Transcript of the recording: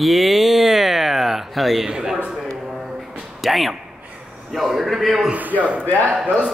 Yeah. Hell yeah. Of course they work. Damn. Yo, you're going to be able to, yo, that, those